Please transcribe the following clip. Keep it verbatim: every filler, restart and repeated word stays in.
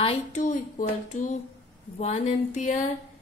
I two equal to one ampere.